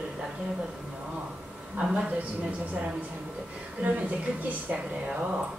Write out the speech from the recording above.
낳게 하거든요. 안 맞춰주면 저 사람이 잘못해. 그러면 이제 긋기 시작을 해요.